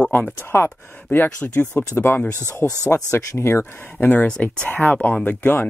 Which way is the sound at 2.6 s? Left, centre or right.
Left.